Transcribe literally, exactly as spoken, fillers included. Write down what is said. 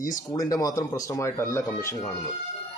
ഈ സ്കൂളിന്റെ മാത്രം പ്രശ്നമായിട്ടല്ല കമ്മീഷൻ കാണുന്നത്.